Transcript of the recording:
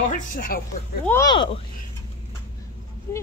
Are sour. Whoa.